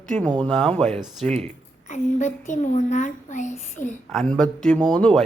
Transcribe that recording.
53-ാം വയസ്സിൽ. 53-ാം വയസ്സിൽ. 53.